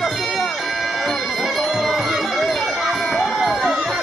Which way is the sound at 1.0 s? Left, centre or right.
Centre.